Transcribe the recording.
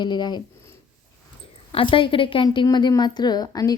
आहेत. आता इकडे कॅन्टीनमध्ये मात्र आणि.